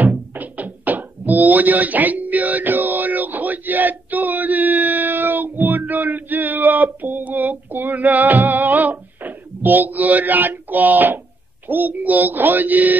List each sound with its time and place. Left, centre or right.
0.0 s music: right
11.6 s speech: right